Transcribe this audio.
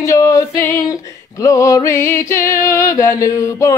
Angels sing, glory to the newborn.